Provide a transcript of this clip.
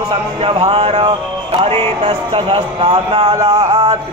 संव्यभार हरेतस्तधस्तात्रादात्।